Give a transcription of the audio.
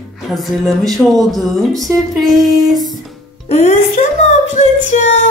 Hazırlamış olduğum sürpriz. Özlem ablacığım.